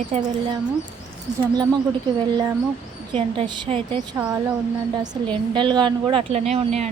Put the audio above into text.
అయితే వెళ్ళాము, జమలమ్మ గుడికి వెళ్ళాము. రష్ అయితే చాలా ఉందండి. అసలు ఎండలు కానీ కూడా అట్లనే ఉన్నాయి.